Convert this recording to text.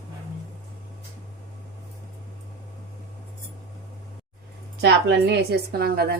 చేపలన్నీ వేసేసుకున్నాం కదండి.